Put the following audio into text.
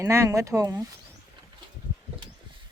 นางเมื่อทง